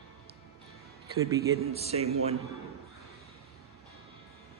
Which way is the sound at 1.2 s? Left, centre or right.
Centre.